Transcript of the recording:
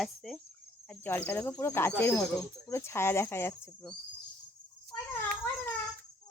আসছে। আর জলটা দেখো পুরো কাচের মতো, পুরো ছায়া দেখা যাচ্ছে পুরো।